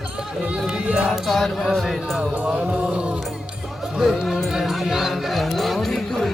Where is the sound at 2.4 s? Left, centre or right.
Right.